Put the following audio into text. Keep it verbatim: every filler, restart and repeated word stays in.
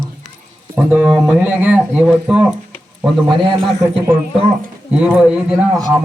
ಒಂದು ಮಹಿಳೆಗೆ ಇವತ್ತು ಒಂದು ಮನೆಯನ್ನ ಕಟ್ಟಿಕೊಟ್ಟು ಈ ಈ ದಿನ ಆ.